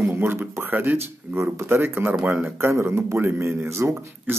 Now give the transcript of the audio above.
Может быть, походить. Говорю, батарейка нормальная, камера, ну, более-менее. Звук из